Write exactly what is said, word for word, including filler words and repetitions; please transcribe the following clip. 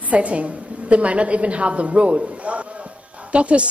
Setting, they might not even have the road. Doctor